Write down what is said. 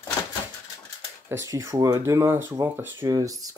Parce qu'il faut deux mains souvent, parce que